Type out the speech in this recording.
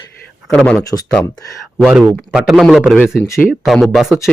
అక్కడ మనం చూస్తాం, వారు పట్టణంలో ప్రవేశించి తాము బస.